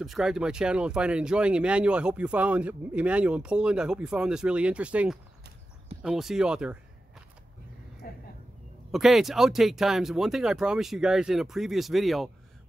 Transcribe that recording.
Subscribe to my channel and find it enjoying. Emmanuel, I hope you found Emmanuel in Poland. I hope you found this really interesting, and we'll see you out there. Okay, it's outtake times. One thing I promised you guys in a previous video.